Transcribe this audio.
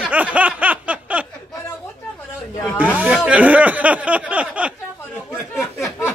War da runter, war da... Ja. War da runter, war da runter.